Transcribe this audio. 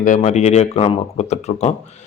இந்த மாதிரி ஏரியாவுக்கு நம்ம கொடுத்துட்ருக்கோம்.